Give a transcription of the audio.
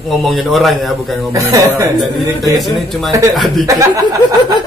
Ngomongin orang ya, bukan ngomongin orang. Jadi kita di sini cuma dikit.